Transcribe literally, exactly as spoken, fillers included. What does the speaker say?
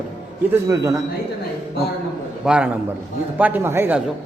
इथंच मिळतो ना? नाही तर नाही, बारा नंबर. बारा नंबरला. इथं पाठीमाग आहे का जो?